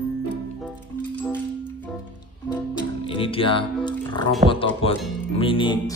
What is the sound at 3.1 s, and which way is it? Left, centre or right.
Music, centre.